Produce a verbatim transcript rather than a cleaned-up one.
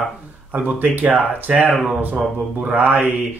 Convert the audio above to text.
Al Bottecchia c'erano, insomma, Burrai,